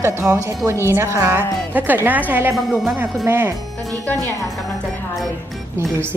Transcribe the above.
เกิดท้องใช้ตัวนี้นะคะ ใช่ ถ้าเกิดหน้าใช้อะไรบำรุงบ้างคะคุณแม่ ตอนนี้ก็เนี่ยค่ะกำลังจะทาเลย นี่ดูสิ